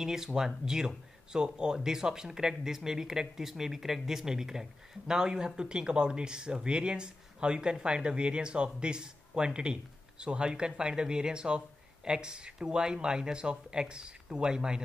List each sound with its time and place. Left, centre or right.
0.0 s speech: centre